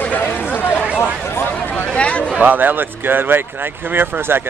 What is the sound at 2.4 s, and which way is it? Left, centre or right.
Speech, right.